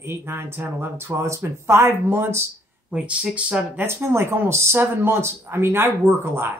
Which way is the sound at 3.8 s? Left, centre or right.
Right.